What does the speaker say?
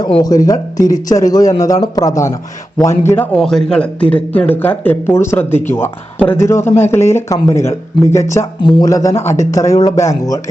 ഓഹരികൾ തിരിച്ചറിയുക എന്നതാണ് പ്രധാനം. വൻകിട ഓഹരികൾ തിരഞ്ഞെടുക്കാൻ എപ്പോഴും ശ്രദ്ധിക്കുക. പ്രതിരോധ മേഖലയിലെ കമ്പനികൾ, മികച്ച മൂലധന അടിത്തറയുള്ള ബാങ്കുകൾ.